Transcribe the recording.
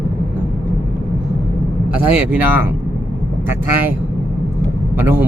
เอาเท่านี้พี่น้อง ทักทาย วันนี้